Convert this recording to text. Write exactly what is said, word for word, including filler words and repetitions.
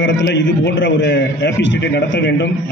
நகரத்தில் இது போன்ற ஒரு ஹாப்பி ஸ்ட்ரீட்டை நடத்த வேண்டும்.